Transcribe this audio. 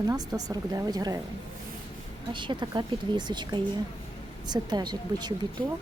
Ціна 149 гривень. А ще така підвісочка є. Це теж якби чобіток.